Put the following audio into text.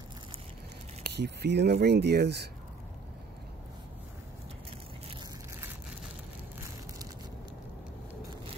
Keep feeding the reindeers.